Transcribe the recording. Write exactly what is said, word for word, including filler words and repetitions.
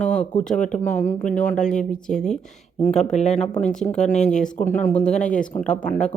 కూర్చోబెట్టి మా మమ్మీ పిండి వంటలు చేయించేది. ఇంకా పెళ్ళైనప్పటి నుంచి ఇంకా నేను చేసుకుంటున్నాను, ముందుగానే చేసుకుంటాను పండగ.